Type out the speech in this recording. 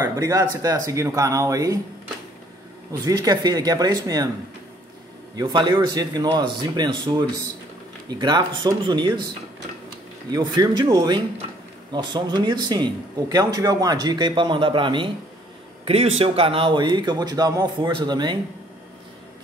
Obrigado por você estar seguindo o canal aí. Os vídeos que é feito aqui é pra isso mesmo. E eu falei hoje cedo que nós, impressores e gráficos, somos unidos. E eu firmo de novo, hein? Nós somos unidos sim. Qualquer um tiver alguma dica aí pra mandar pra mim, crie o seu canal aí que eu vou te dar uma força também.